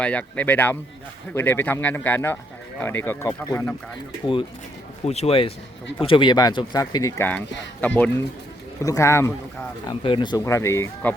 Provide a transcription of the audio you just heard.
อยากได้ใบดำเพื่อได้ไปทำงานทำการเนาะวันนี้ก็ขอบคุณ ผู้ช่วยผู้ยาบาลสมศักดิ์พินิจกลางตำบล พุนสงคราม อำเภอโนนสูงครับเองขอบ